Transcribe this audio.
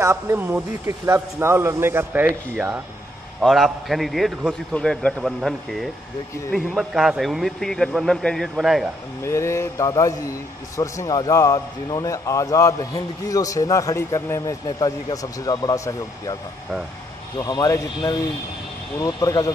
आपने मोदी के खिलाफ चुनाव लड़ने का तय किया और आप कैंडिडेट घोषित हो गए गठबंधन के, इतनी हिम्मत कहाँ से? उम्मीद थी कि गठबंधन कैंडिडेट बनाएगा? मेरे दादाजी ईश्वर सिंह आज़ाद, जिन्होंने आज़ाद हिंद की जो सेना खड़ी करने में नेताजी का सबसे बड़ा सहयोग किया था। हाँ। जो हमारे जितने भी पूर्वोत्तर का जो